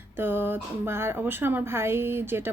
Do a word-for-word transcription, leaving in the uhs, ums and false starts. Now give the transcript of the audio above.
তো আর অবশ্য আমার ভাই যেটা।